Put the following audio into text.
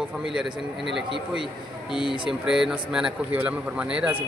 Familiares en el equipo y siempre me han acogido de la mejor manera.